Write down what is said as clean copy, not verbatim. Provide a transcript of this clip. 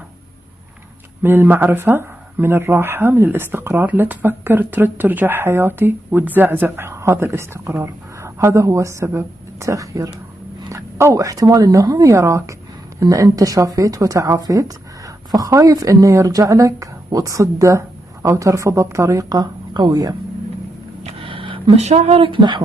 من المعرفة، من الراحة، من الاستقرار. لا تفكر ترد ترجع حياتي وتزعزع هذا الاستقرار. هذا هو السبب التأخير. أو احتمال أنه يراك أن أنت شافيت وتعافيت، فخايف أنه يرجع لك وتصده أو ترفضه بطريقة قوية. مشاعرك نحو.